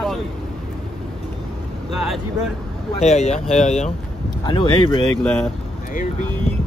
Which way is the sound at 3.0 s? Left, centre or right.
Left.